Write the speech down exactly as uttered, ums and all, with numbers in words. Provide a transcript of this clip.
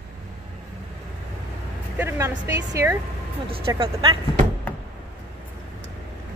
Good amount of space here. We'll just check out the back.